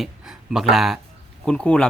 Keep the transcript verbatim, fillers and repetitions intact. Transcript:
บักหลาคุณครูรับ